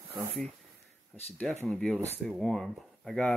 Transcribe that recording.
Comfy. I should definitely be able to stay warm. I got